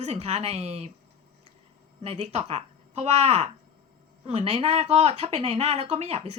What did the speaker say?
สินค้าใน TikTok อะเพราะว่า เหมือนนายหน้าก็ถ้าเป็นนายหน้าแล้วก็ไม่อยากไปซื้อ